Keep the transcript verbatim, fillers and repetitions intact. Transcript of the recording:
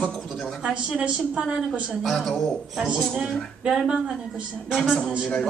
くことではなく、 당신을 심판하는 것이 あなた 아니라 を滅ぼすことでは 당신을 ない。 멸망하는 것이 神様の狙い 멸망하시는.